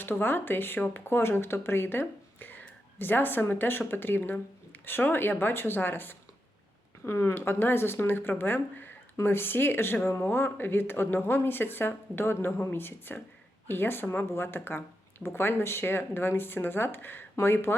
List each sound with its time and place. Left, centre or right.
0.0 s speech: left
7.0 s speech: left